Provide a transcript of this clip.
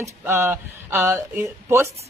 Posts.